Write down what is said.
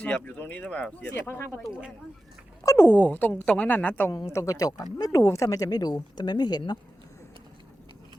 สียบอยู่ตรงนี้หรือเปล่า เสียบข้างๆประตูอะ ก็ดูตรงไอ้นั่นนะตรงกระจกอะไม่ดูทำไมจะไม่ดูทำไมไม่เห็นเนาะ